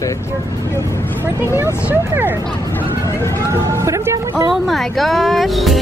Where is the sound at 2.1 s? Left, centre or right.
Right.